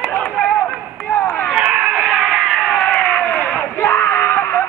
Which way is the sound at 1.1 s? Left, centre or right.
Left.